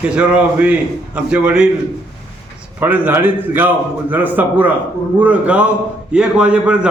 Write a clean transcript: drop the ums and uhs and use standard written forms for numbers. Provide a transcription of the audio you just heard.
केशवराव, मी, आमचे वडील, फळे झाडीत गाव, रस्ता पुरा पुरं गाव 1 वाजेपर्यंत.